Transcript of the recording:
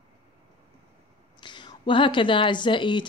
وهكذا أعزائي.